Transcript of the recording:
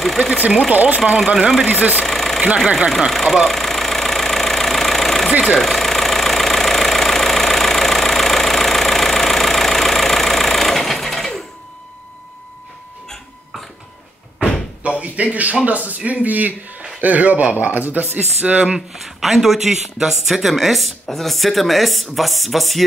Ich werde jetzt den Motor ausmachen und dann hören wir dieses Knack, Knack, Knack, Knack. Aber seht ihr es? Doch, ich denke schon, dass es irgendwie hörbar war. Also das ist eindeutig das ZMS. Also das ZMS, was hier